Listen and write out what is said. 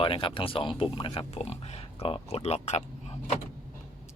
นะครับ ทั้งสองปุ่มนะครับผมก็กดล็อกครับ